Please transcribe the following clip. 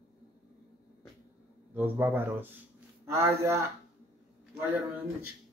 Los bávaros. Ah, ya. Bayern Múnich.